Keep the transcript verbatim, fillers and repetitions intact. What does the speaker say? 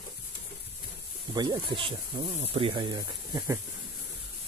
Бояться ще? О, пригає як.